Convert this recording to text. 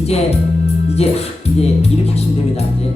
이제 이렇게 하시면 됩니다. 이제.